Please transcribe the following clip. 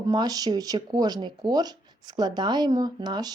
Обмащуючи кожний корж, складаємо наш.